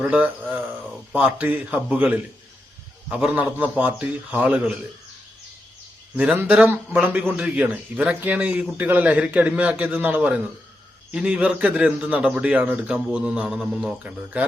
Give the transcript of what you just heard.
അവരുടെ പാർട്ടി ഹബ്ബുകളിൽ, അവർ നടത്തുന്ന പാർട്ടി ഹാളുകളിൽ നിരന്തരം വിളമ്പിക്കൊണ്ടിരിക്കുകയാണ്. ഇവരൊക്കെയാണ് ഈ കുട്ടികളെ ലഹരിക്ക് അടിമയാക്കിയതെന്നാണ് പറയുന്നത്. ഇനി ഇവർക്കെതിരെ എന്ത് നടപടിയാണ് എടുക്കാൻ പോകുന്നതെന്നാണ് നമ്മൾ നോക്കേണ്ടത്.